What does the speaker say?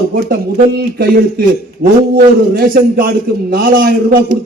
போட்ட முதல் கையெழுத்து ஒவ்வொரு ரேஷன் கார்டுக்கும் 4000 ரூபாய்.